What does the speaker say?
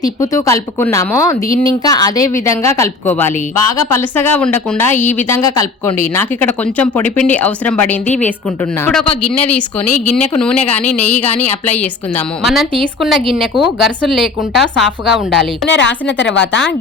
తిప్పుతూ కలుపుకున్నామో దీన్ని ఇంకా అదే విధంగా కలుపుకోవాలి. బాగా పలుసగా ఉండకుండా ఈ విధంగా కలుపుకోండి. నాకు ఇక్కడ కొంచెం పొడిపిండి అవసరం పడింది, వేసుకుంటున్నా. ఇప్పుడు ఒక గిన్నె తీసుకొని గిన్నెకు నూనె గాని నెయ్యి గాని అప్లై చేసుకుందాము. మనం తీసుకున్న గిన్నెకు గరుసులు లేకుండా సాఫ్గా ఉండాలి. నూనె రాసిన తర్వాత